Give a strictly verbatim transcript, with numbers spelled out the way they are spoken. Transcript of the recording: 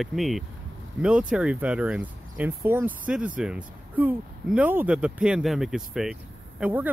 Like me, military veterans, informed citizens who know that the pandemic is fake. And we're gonna